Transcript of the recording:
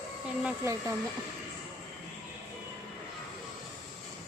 ಹೆಣ್ಮಕ್ಳ ಐಟಮು.